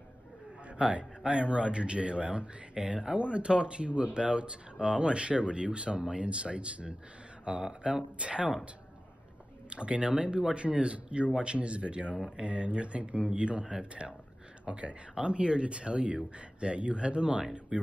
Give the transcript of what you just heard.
Hi, I am Roger J. Lown, and I want to talk to you about, I want to share with you some of my insights and about talent. Okay, now maybe you're watching this video and you're thinking you don't have talent. Okay, I'm here to tell you that you have a mind. We